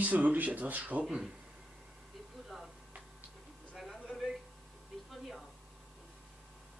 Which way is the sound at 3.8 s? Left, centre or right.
Centre.